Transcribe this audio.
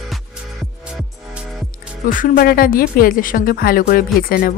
রসুন বাটাটা দিয়ে পেঁয়াজের সঙ্গে ভালো করে ভেজে নেব।